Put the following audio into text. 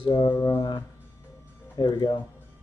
Our, there we go.